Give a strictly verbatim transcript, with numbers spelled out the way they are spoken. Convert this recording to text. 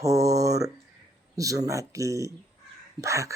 জোনাকী ভাষা।